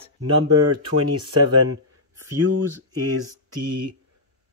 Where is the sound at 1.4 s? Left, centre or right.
Right.